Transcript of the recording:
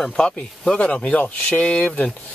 Puppy. Look at him. He's all shaved and